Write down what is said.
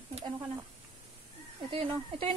Ano ka na? Ito yun, oh. Ito yun.